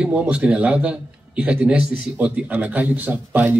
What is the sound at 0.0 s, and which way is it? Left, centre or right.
A man's voice, centre.